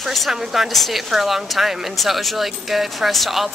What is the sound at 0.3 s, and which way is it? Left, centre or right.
A woman's voice, centre.